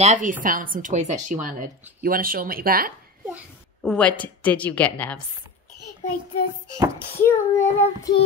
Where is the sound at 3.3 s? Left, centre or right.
Centre.